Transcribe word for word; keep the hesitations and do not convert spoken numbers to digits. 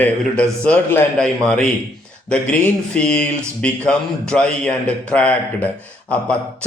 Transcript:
ഒരു ഡെസേർട്ട് ലാൻഡായി മാറി. The green fields become dry and cracked. ആ പച്ച.